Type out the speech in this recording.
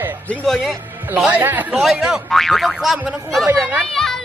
ทิ้งตัวอย่างงี้ ลอยแล้ว ลอยอีกแล้ว เดี๋ยวก็คว่ำกันทั้งคู่เลย อย่างนั้น